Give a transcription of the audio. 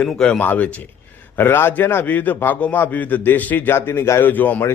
કહેવામાં આવે છે. રાજ્યના વિવિધ ભાગોમાં વિવિધ દેશી જાતિની ગાયો જોવા મળે.